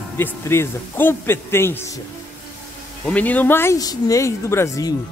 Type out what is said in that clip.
Destreza, competência. O menino mais chinês do Brasil.